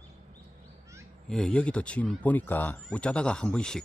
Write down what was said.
예, 여기도 지금 보니까 어쩌다가 한 번씩.